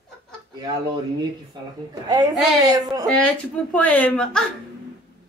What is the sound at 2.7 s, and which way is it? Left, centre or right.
Speech, centre.